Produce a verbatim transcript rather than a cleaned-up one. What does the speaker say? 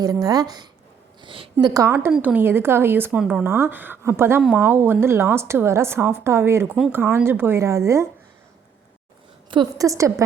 இருங்க. இந்த காட்டன் துணி எதுக்காக யூஸ் பண்ணுறோன்னா, அப்போ தான் மாவு வந்து லாஸ்ட்டு வர சாஃப்டாகவே இருக்கும், காஞ்சு போயிடாது. Fifth step.